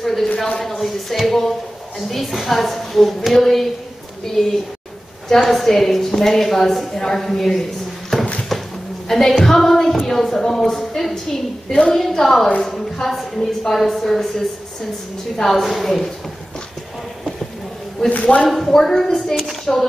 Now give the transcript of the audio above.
For the developmentally disabled, and these cuts will really be devastating to many of us in our communities. And they come on the heels of almost $15 billion in cuts in these vital services since 2008. With 1/4 of the state's children